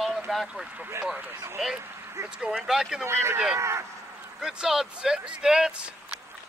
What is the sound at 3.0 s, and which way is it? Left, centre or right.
Speech, right.